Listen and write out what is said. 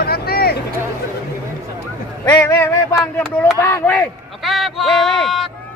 Weh, weh, weh, Bang, diam dulu, Bang, weh. Oke, buat.